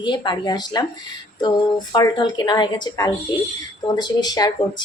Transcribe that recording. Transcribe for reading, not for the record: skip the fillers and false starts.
দিয়ে বাড়ি আসলাম। তো ফল টল কেনা হয়ে গেছে কালকেই, তোমাদের সঙ্গে শেয়ার করছি।